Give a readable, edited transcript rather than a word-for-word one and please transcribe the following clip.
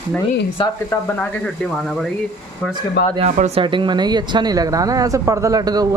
नहीं, हिसाब किताब बना के छुट्टी मारना पड़ेगी। फिर उसके बाद यहाँ पर सेटिंग में नहीं, अच्छा नहीं लग रहा ना ऐसे पर्दा लटका हुआ।